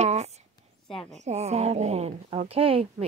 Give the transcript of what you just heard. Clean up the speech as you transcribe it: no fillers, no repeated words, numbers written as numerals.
7. 7. Okay.